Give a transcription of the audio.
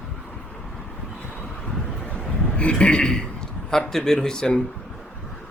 হাঁটতে বের হইছেন,